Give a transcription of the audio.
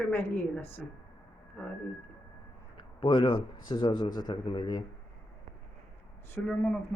Köməklik eləsin. Buyurun, siz özünüzü təqdim eləyin. Süleymanov.